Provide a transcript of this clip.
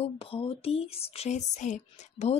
बहुत ही स्ट्रेस है, बहुत।